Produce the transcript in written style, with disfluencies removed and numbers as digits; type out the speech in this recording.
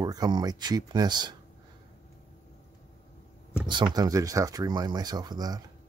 Overcome my cheapness. Sometimes I just have to remind myself of that.